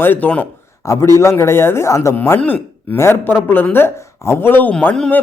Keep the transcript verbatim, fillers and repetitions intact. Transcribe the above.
மாதிரி தோணும். அப்படிலாம் கிடையாது. அந்த மண் மேற்பரப்பில் இருந்த அவ்வளவு மண்ணுமே.